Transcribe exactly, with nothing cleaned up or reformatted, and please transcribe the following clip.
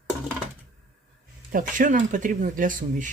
Так, що нам потрібно для суміші?